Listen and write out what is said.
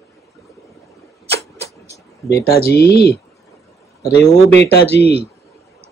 बेटा जी, अरे ओ बेटा जी।